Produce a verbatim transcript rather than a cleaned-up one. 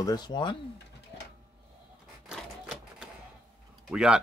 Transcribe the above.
This one. We got